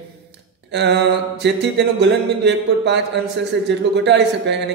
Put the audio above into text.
જેથી તેનું ગલનબિંદુ 1.5 અંશ સેલ્સિયસ જેટલું ઘટાડી શકાય અને.